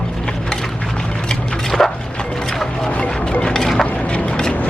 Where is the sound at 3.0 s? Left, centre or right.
Left.